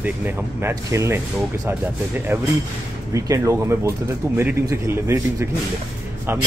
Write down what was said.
देखने, हम मैच खेलने लोगों के साथ जाते थे। एवरी वीकेंड लोग हमें बोलते थे तू मेरी टीम से खेल ले, मेरी टीम से खेल ले। हमने।